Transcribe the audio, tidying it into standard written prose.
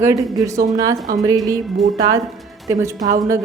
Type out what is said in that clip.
ગીર સોમનાથ, અમરેલી, બોટાદ તેમજ ભાવનગર.